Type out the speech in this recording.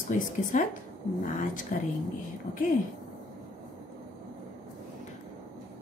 इसको इसके साथ मैच करेंगे। ओके।